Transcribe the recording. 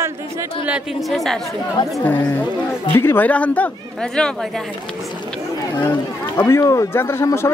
200, ठुला 300, 400। बिक्री भइरह नि त? हजुर, भइरहेको। अब यो जात्रासम्म सबै।